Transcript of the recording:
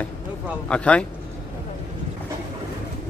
No problem. Okay.